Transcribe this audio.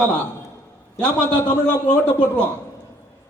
ஏமாந்தா தமிழ் ஓட்ட போட்டுருவான்.